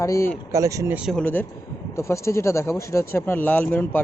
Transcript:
Sari collection নিয়ে এসেছি হলুদের। তো ফার্স্টে যেটা দেখাবো সেটা হচ্ছে আপনার লাল মেরুন পাড়।